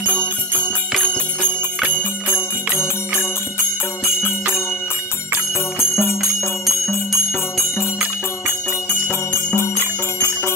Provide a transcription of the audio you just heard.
(no speech)